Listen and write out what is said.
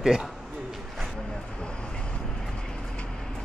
て。